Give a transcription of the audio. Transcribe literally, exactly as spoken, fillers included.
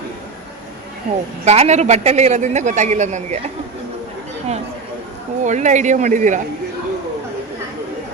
ಓ, banner ಬಟ್ಟೆಲ್ಲೇ ಇರೋದ್ರಿಂದ ಗೊತ್ತಾಗಿಲ್ಲ ನನಗೆ. ಹಾಂ, ಓ, ಒಳ್ಳೆ ಐಡಿಯಾ ಮಾಡಿದ್ದೀರಾ.